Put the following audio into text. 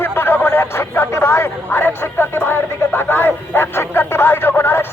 কিন্তু যখন এক শিক্ষার্থী ভাই আরেক শিক্ষার্থী ভাইয়ের দিকে তাকায়, এক শিক্ষার্থী ভাই যখন আরেক